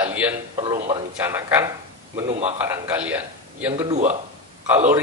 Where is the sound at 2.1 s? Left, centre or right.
Centre.